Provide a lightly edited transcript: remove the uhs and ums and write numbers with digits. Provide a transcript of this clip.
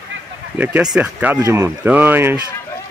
E aqui é cercado de montanhas.